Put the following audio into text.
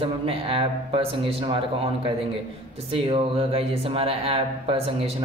हम अपने ऐप पर सजेशन बार को ऑन कर देंगे तो इससे ये होगा गाइस, जैसे हमारा ऐप पर सजेशन।